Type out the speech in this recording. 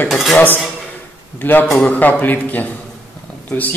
Как раз для ПВХ плитки. То есть.